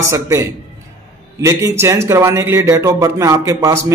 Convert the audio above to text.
सकते हैं। लेकिन चेंज करवाने के लिए date of birth में आपके पास में।